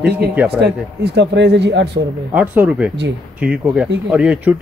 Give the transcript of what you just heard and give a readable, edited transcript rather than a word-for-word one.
इसकी क्या प्राइस है? इसका प्राइस है जी 800 रुपये। 800 रुपये जी, ठीक हो गया। और ये